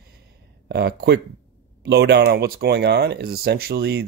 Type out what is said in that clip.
Quick lowdown on what's going on is essentially